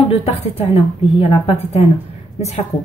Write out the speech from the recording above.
De tarte تاعنا اللي هي la pâte تاعنا نسحقوا.